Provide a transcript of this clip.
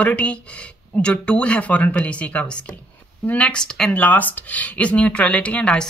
जो टूल है foreign policy का उसकी। Next and last is neutrality and.